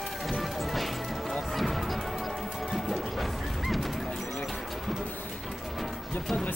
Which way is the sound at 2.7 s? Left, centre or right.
Centre.